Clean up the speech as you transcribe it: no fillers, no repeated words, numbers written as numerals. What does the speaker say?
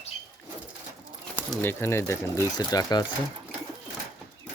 এখানে দেখেন দুই সেট রাখা আছে।